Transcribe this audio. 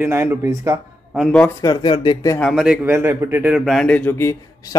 9 rupees का। Unbox करते हैं और देखते हैं। हैमर एक well reputed brand है जो कि।